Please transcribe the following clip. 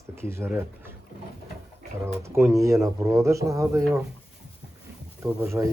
Такий жереб. От коні є на продаж, нагадую. Хто бажає.